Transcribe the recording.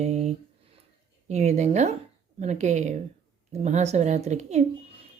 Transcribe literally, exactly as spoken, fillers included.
ఈ విధంగా మనకి మహాశివరాత్రికి.